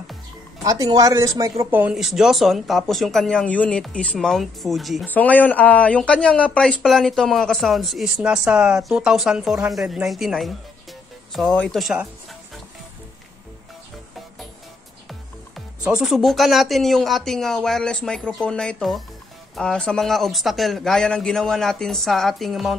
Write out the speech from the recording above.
Ating wireless microphone is Joson, tapos yung kanyang unit is Mount Fuji. So ngayon, yung kanyang price pala nito mga ka-sounds is nasa 2,499. So ito siya. So susubukan natin yung ating wireless microphone na ito sa mga obstacle gaya ng ginawa natin sa ating Mount